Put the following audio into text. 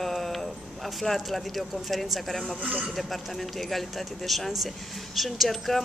Aflat la videoconferința care am avut-o cu Departamentul Egalitate de Șanse și încercăm.